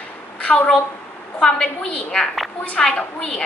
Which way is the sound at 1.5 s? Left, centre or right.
Left.